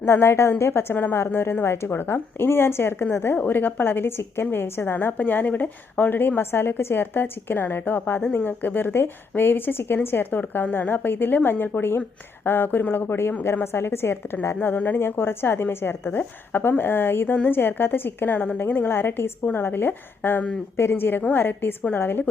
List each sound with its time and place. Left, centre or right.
0.0 s a woman's voice: left
20.7 s a woman's voice: left